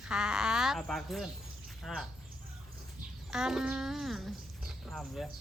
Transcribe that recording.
ครับ อาปากขึ้น อืม อ้ามเลย